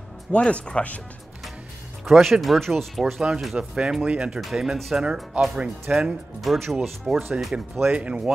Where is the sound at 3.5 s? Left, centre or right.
Centre.